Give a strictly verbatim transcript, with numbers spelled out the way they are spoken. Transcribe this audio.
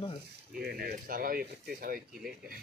Iya, salah ya gede, salah ya cilik.